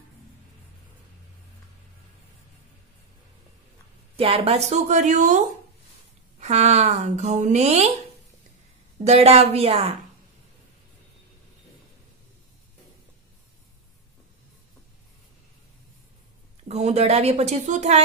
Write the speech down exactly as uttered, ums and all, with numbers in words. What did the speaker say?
ત્યારબાદ શું કર્યું? હા, ઘઉંને દળાવ્યા. ઘઉં દળાવ્યા પછી શું થાય?